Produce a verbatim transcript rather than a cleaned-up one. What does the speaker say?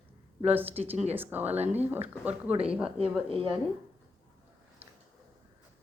Blouse stitching చేసుకోవాలండి. Work work కూడా వేయాలి.